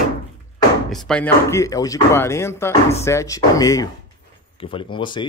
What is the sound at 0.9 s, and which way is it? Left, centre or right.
Speech, centre.